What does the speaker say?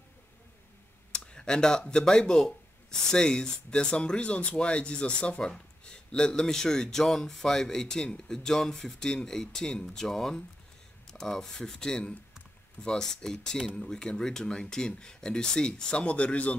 And the Bible says there's some reasons why Jesus suffered. Let me show you John 5:18, John 15:18, John 15 verse 18. We can read to 19, and you see some of the reasons.